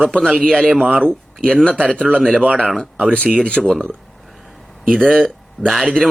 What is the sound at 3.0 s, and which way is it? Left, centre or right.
Speech, left.